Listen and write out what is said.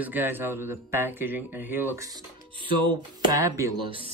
This guy's out of the packaging and he looks so fabulous.